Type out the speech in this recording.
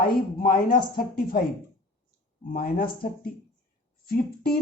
5 minus 35 minus 30, 15।